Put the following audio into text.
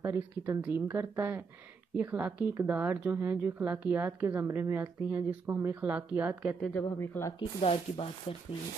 पर इसकी तंज़ीम करता है। ये अखलाकी इकदार जो हैं, जो अखलाकियात के ज़मरे में आती हैं, जिसको हम अखलाकियात कहते हैं। जब हम अखलाकी इकदार की बात करते हैं।